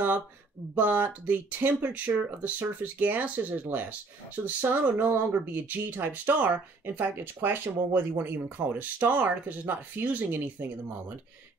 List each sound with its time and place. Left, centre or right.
0.7 s speech: right